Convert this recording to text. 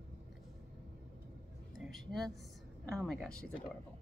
There she is. Oh my gosh, she's adorable.